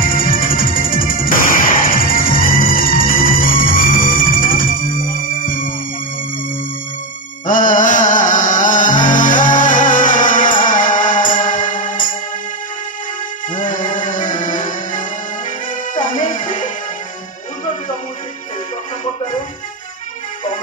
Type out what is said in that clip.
ତମେ ଏଠି? ମୁଁ ଯଦି ତମକୁ ଠିକ ସେଇ ପ୍ରଶ୍ନ ପଚାରେ।